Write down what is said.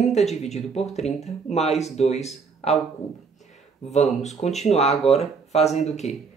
30 dividido por 30 mais 2 ao cubo. Vamos continuar agora fazendo o quê?